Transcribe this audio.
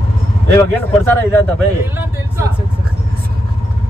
ಇವಾಗ ಏನು ಕೊಡ್ತಾರ ಇದೆ ಅಂತ ಬೈ?